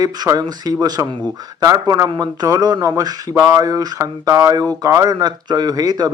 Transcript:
স্বয়ং শিবশম্ভু। তার প্রণাম মন্ত্র হলো নম শিবায় শান্তায় কারণত্রয় হেতবে।